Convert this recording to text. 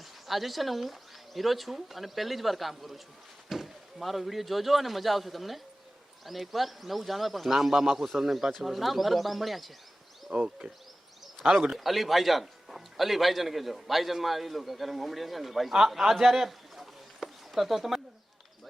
આજે છે ને હું હીરો છું અને પહેલી જ વાર કામ કરું છું. મારો વિડીયો જોજો અને મજા આવશે તમને, અને એકવાર નવું જાણવા પણ. નામ બામ આખું સરનેમ પાછળ. મારું નામ ભરત બાંભણિયા છે. ઓકે, હાલો. અલી ભાઈજાન, અલી ભાઈજાન કેજો. ભાઈજાનમાં એ લોકો કરે મોમડિયા છે ને ભાઈજાન. આ જ્યારે તો તમારે.